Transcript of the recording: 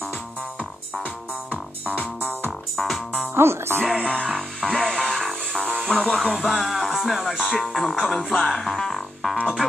Homeless. Yeah, yeah. When I walk on by, I smell like shit and I'm coming fly.